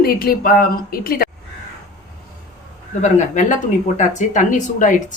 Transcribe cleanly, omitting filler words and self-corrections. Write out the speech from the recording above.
இந்த இட்லி இது பாருங்க, வெள்ளை துணி போட்டாச்சு, தண்ணி சூடாயிடுச்சு.